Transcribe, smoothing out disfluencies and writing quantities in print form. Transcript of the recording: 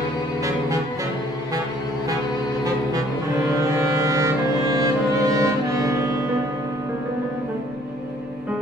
(no speech)